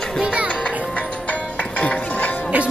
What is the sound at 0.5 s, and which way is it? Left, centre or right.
Music, left.